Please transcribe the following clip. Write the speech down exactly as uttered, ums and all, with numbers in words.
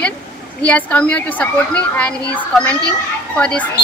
He has come here to support me and he is commenting for this.